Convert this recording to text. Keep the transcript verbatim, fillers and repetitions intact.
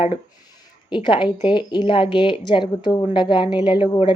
ఇక అయితే ఇలాగే జరుగుతూ ఉండగా నెలలు కూడా.